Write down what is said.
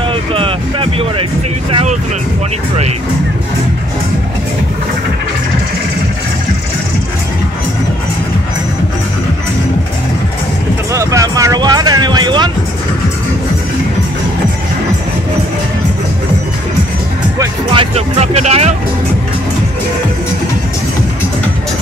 Of February 2023. Just a little bit of marijuana, any way you want. Quick slice of crocodile.